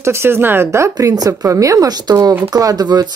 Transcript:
Что все знают, да, принцип мема, что выкладываются.